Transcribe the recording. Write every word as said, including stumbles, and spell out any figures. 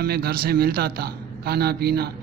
हमें घर से मिलता था, खाना पीना।